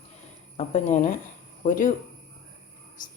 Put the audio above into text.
അപ്പം ഞാൻ ഒരു